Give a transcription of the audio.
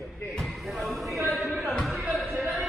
움직여야 돼, 움직여야 돼. 제자리.